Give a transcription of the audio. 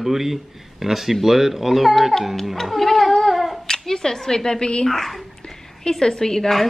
Booty and I see blood all over it, then you know. You're so sweet, baby. He's so sweet, you guys.